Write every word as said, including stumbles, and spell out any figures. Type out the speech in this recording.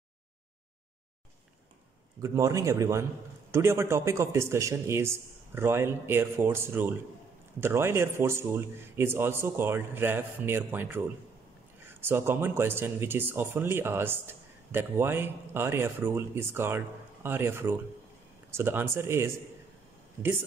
Good morning everyone. Today our topic of discussion is Royal Air Force Rule. The Royal Air Force Rule is also called R A F Near Point Rule. So a common question which is oftenly asked that why R A F rule is called R A F rule. So the answer is this